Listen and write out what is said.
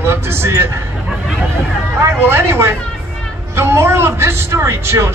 Love to see it. All right, well, anyway, the moral of this story, children.